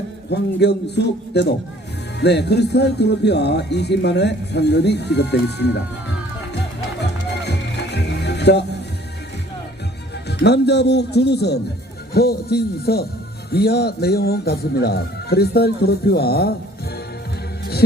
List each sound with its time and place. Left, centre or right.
0.3 s a man's voice: left
6.5 s music: left
10.2 s a man's voice: left